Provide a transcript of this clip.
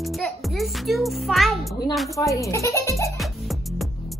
Just do fight. We not fighting.